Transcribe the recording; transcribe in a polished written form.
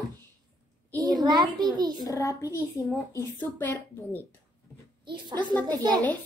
Y rapidísimo. Rapidísimo y súper bonito. Y fácil. Los materiales.